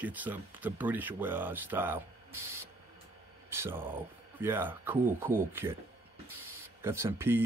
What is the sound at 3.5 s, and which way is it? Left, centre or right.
Speech, centre.